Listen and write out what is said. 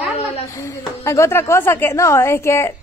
Algo otra cosa que no, es que.